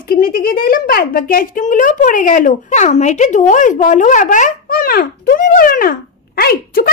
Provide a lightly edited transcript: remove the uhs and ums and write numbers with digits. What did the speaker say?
Ice cream নিতে গিয়ে দেখলাম বাদ বাকি আইসক্রিম গুলোও পড়ে গেল। তা আমার এটা দোষ বলো বাবা? ও মা, তুমি বলো না। এই চুপ।